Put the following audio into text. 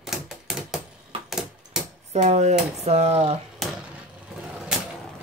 So it's